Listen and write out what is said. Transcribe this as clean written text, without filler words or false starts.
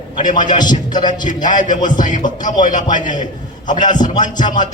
आणि माझ्या शेतकऱ्यांची न्याय व्यवस्था ही भक्कम व्हायला पाहिजे. आपल्या सर्वांच्या माध्यमातून.